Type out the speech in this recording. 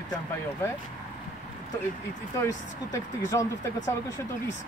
Tramwajowe. I to jest skutek tych rządów, tego całego środowiska.